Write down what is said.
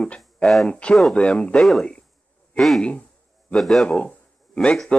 and kill them daily. He, the devil, makes the